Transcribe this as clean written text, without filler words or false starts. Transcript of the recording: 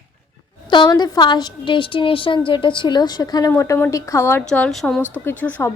তো আমাদের first destination যেটা ছিল সেখানে মোটামুটি খাওয়ার জল সমস্ত কিছু সব।